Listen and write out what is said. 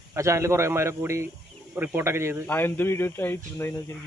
ആ ചാനൽ കുറേമാരെ കൂടി റിപ്പോർട്ടൊക്കെ ചെയ്ത്. എന്ത് വീഡിയോ ഇട്ടിരുന്നതിന്?